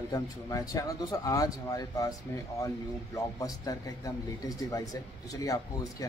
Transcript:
Welcome to my channel. दोस्तों आज हमारे पास में all new blockbuster का एकदम लेटेस्ट डिवाइस है, तो चलिए आपको इसके।